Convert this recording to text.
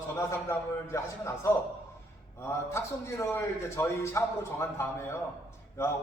전화 상담을 이제 하시고 나서 탁송지를 이제 저희 샵으로 정한 다음에요.